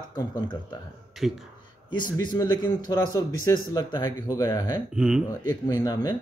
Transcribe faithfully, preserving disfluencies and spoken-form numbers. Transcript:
कंपन करता है। ठीक। इस बीच में लेकिन थोड़ा सा विशेष लगता है कि हो गया है एक महीना में।